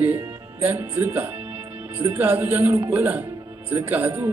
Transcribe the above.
Dan sedekah. Sedekah tu jangan lupalah. Sedekah tu.